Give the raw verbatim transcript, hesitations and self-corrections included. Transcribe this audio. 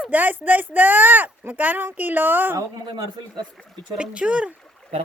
Isda, isda, isda! Magkano ang kilo? Hawak mo kay Marcel, tas picture. Picture. Para.